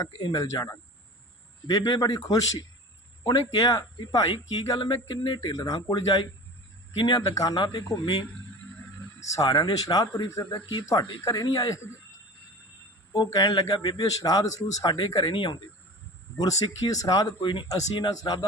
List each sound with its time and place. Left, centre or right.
0.0 s speech: left
5.0 s speech: left
6.9 s speech: left
7.2 s speech: left
9.2 s speech: left
11.3 s speech: left
13.1 s speech: left
14.9 s speech: left
16.4 s speech: left